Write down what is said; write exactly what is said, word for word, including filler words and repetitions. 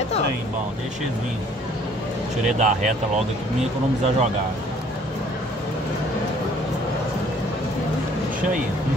Trem bom, deixa eles virem. Tirei da reta logo aqui pra me economizar jogada. Deixa aí.